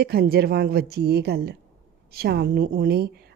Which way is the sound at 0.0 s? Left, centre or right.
Right.